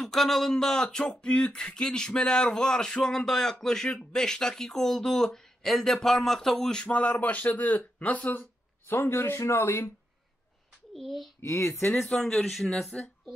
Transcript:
Kanalında çok büyük gelişmeler var. Şu anda yaklaşık 5 dakika oldu. Elde parmakta uyuşmalar başladı. Nasıl? Son görüşünü alayım. İyi. İyi. Senin son görüşün nasıl?